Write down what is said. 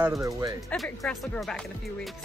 Out of their way. Grass will grow back in a few weeks.